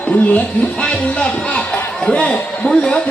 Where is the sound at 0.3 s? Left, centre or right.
Left.